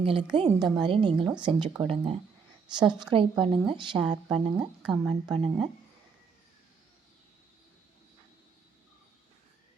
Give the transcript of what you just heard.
எங்களுக்கு இந்த மாதிரி நீங்களும் செஞ்சு கொடுங்க. சப்ஸ்கிரைப் பண்ணுங்கள், ஷேர் பண்ணுங்கள், கமெண்ட் பண்ணுங்கள்.